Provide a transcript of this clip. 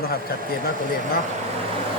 นะครับชัดเจนเนาะตัวเลขเนาะ